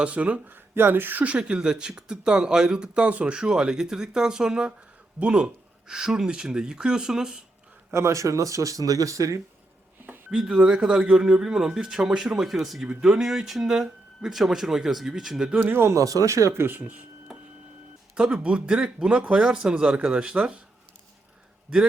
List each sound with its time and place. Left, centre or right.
0.0 s speech: right
0.4 s speech: right; by 7.3 s centre
7.9 s speech: right
10.3 s speech: centre
15.6 s speech: right
15.9 s speech: right
18.1 s speech: centre